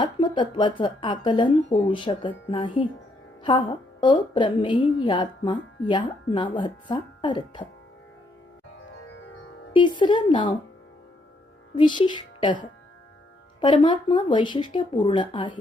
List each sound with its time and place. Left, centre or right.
0.0 s a woman's voice: centre
9.7 s a woman's voice: centre
11.8 s a woman's voice: centre